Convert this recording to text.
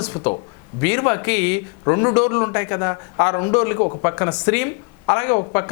పసుపుతో బీరువాకి 2 డోర్లు ఉంటాయి కదా, ఆ 2 డోర్లకి ఒక పక్కన శ్రీం, అలాగే ఒక పక్కన